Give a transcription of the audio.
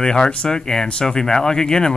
Hartsook and Sophie Matlock again, and